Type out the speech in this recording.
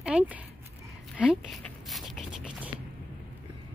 Ank. Ank.